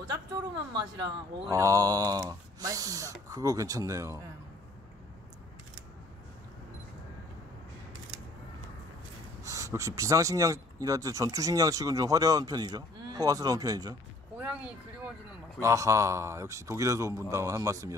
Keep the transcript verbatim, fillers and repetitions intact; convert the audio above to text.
짭조름한 맛이랑 어울려서 아, 맛있습니다. 그거 괜찮네요. 네. 역시 비상식량이라지 전투식량치고는 좀 화려한 편이죠. 음. 호화스러운 편이죠. 고향이 그리워지는 맛. 아하, 역시 독일에서 온 분다운 한 말씀이었습니다.